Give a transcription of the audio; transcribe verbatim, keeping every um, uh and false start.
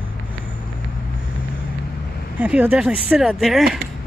And people definitely sit out there.